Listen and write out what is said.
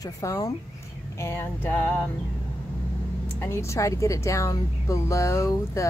Foam, and I need to try to get it down below the